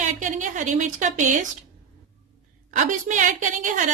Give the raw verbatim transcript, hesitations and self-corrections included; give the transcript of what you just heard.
Add करेंगे हरी मिर्च का पेस्ट। अब इसमें ऐड करेंगे हरा।